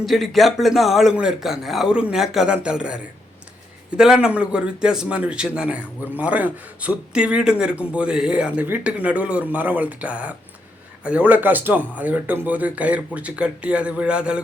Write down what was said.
5 அடி கேப்பில் தான் ஆளுங்களும் இருக்காங்க. அவரும் நேக்காக தான் தள்ளுறாரு. இதெல்லாம் நம்மளுக்கு ஒரு வித்தியாசமான விஷயம் தானே. ஒரு மரம் சுற்றி வீடுங்க இருக்கும்போது அந்த வீட்டுக்கு நடுவில் ஒரு மரம் வளர்த்துட்டா அது எவ்வளோ கஷ்டம். அதை வெட்டும்போது கயிறு பிடிச்சி கட்டி அது விழாத அளவுக்கு.